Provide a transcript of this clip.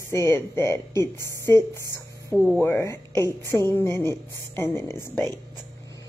Said that it sits for 18 minutes and then it's baked.